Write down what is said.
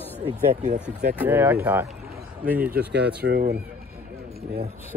Exactly, that's exactly what it is. Okay. Then you just go through and, yeah.